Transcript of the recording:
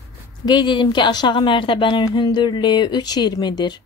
Qeyd edim ki, aşağı mərtəbənin hündürlüyü 3,20-dir.